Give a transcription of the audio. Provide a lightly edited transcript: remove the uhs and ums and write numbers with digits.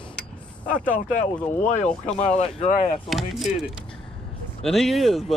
I thought that was a whale come out of that grass when he hit it. And he is, but.